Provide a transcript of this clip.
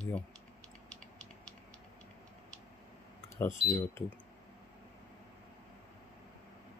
Karas rio tu.